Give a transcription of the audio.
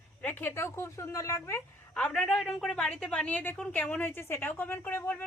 এটা খেতেও খুব সুন্দর লাগবে। আপনারাও এরকম করে বাড়িতে বানিয়ে দেখুন কেমন হয়েছে সেটাও কমেন্ট করে বলবেন।